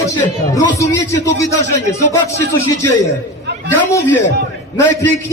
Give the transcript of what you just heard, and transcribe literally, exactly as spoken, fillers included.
Rozumiecie to wydarzenie? Zobaczcie, co się dzieje. Ja mówię, najpiękniejsze.